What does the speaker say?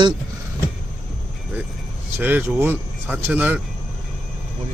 네, 제일 좋은 4채널.